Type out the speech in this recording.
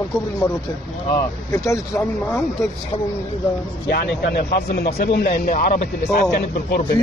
الكوبري المرتين. ابتدت تتعامل معاهم، ابتدت تسحبهم إلى يعني كان الحظ من نصيبهم لأن عربه الإسعاف كانت بالقرب.